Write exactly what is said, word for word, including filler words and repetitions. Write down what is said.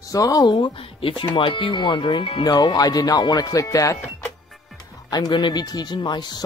So, if you might be wondering, no, I did not want to click that. I'm gonna be teaching my